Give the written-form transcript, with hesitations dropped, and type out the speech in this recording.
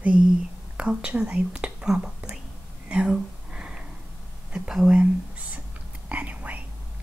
The culture, they would probably know the poems anyway.